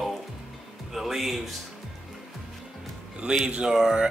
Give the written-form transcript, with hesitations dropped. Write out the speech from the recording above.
The leaves are